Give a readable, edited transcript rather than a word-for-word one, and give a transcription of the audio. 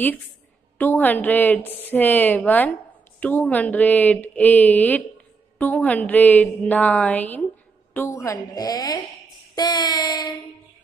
207, 208, 209, 210.